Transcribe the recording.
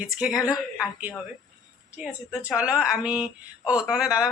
হিচকে গেল, আর কি হবে। ঠিক আছে, তো চলো আমি, ও তোমাদের দাদা।